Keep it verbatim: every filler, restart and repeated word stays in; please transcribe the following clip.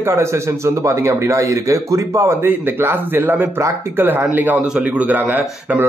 Sessions வந்து பாத்தீங்க அப்படின்னா இருக்கு. குறிப்பா வந்து இந்த கிளாஸஸ் எல்லாமே பிராக்டிக்கல் ஹேண்ட்லிங்கா வந்து சொல்லி கொடுக்குறாங்க. நம்மளோட.